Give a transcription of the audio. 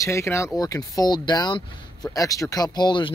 Taken out or can fold down for extra cup holders.